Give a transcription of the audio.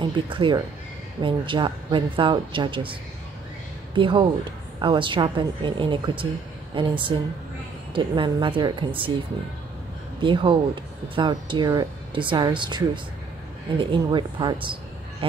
And be clear when thou judgest. Behold, I was sharpened in iniquity, and in sin did my mother conceive me. Behold, thou desirest truth in the inward parts,